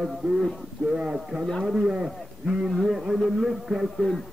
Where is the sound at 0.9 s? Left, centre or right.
Centre.